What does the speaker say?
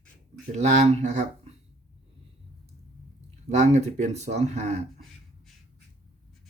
เป็นล่างนะครับ ล่างก็จะเป็น25